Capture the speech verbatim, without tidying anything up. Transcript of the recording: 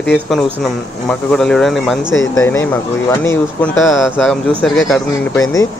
చేసుకొని కూర్చున్నాం. మక్క కూడా చూడండి మంచి అయితే అయినాయి మాకు. ఇవన్నీ చూసుకుంటా సగం చూసరికి కడుపు నిండిపోయింది.